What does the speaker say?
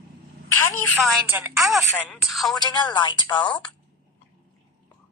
Can you find an elephant holding a light bulb?